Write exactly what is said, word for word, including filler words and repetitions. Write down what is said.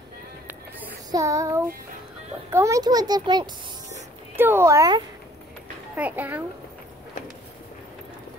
So we're going to a different store right now.